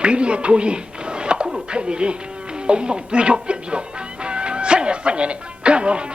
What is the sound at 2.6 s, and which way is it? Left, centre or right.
Speech, right.